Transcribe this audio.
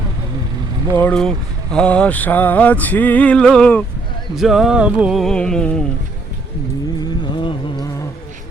বড় আশা ছিল যাব মদিনা।